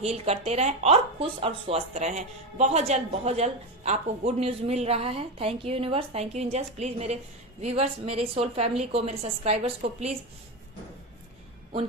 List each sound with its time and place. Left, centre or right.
0.0 s speech: right